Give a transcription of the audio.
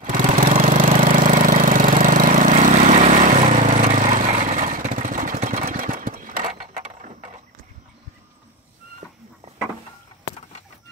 (no speech)